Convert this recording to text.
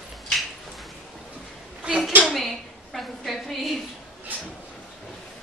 Please kill me, Francisco, please.